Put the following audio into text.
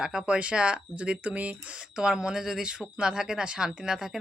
টাকা পয়সা যদি তুমি তোমার মনে যদি সুখ না থাকে না, শান্তি না থাকে।